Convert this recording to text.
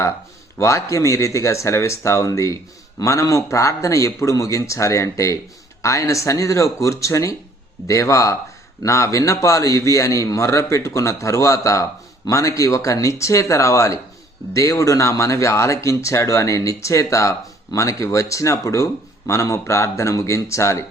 వాక్యం ఈ రీతిగా సెలవిస్తా ఉంది. మనము ప్రార్థన ఎప్పుడు ముగించాలి అంటే, ఆయన సన్నిధిలో కూర్చొని దేవా నా విన్నపాలు ఇవి అని మొర్ర పెట్టుకున్న తరువాత మనకి ఒక నిశ్చయత రావాలి. దేవుడు నా మనవి ఆలకించాడు అనే నిశ్చయత మనకి వచ్చినప్పుడు మనము ప్రార్థన ముగించాలి.